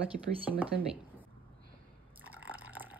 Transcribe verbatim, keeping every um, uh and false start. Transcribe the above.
Aqui por cima também.